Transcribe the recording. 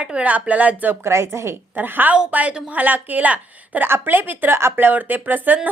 वेळा आपल्याला जप करायचा आहे. तर हा उपाय तुम्हाला केला तर आपले पित्र आपल्यावर ते प्रसन्न.